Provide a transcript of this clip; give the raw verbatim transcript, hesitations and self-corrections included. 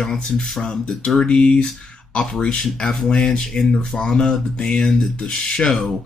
Johnson from The Dirties, Operation Avalanche, and Nirvana, the band, the show.